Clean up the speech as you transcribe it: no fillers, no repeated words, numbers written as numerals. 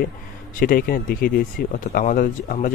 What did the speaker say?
সেটা এখানে দেখিয়ে দিয়েছি। অর্থাৎ আমরা।